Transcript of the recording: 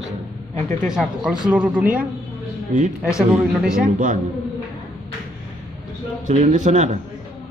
NTT 1. Kalau seluruh dunia? Seluruh Indonesia? Terlalu banyak. Seluruh Indonesia ada.